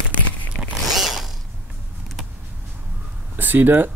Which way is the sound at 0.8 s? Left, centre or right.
Centre.